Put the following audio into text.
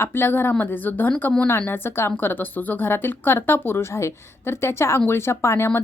आपल्या घरामध्ये जो धन कमवून आणण्याचं काम करत असतो, जो घरातील कर्ता पुरुष आहे, तर त्याच्या आंघोळीच्या पाण्यामध्ये.